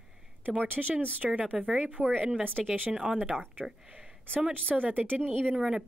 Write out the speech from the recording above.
The morticians stirred up a very poor investigation on the doctor, so much so that they didn't even run a